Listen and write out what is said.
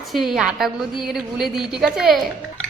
এই আটাগুলো দিয়ে এখানে গুলে দিই, ঠিক আছে?